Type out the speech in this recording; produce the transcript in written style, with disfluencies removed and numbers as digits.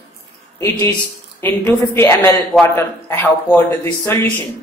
It is in 250 ml water I have poured this solution.